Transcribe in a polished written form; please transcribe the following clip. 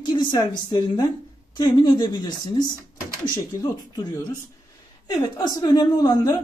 Yetkili servislerinden temin edebilirsiniz. Bu şekilde oturtturuyoruz. Evet, asıl önemli olan da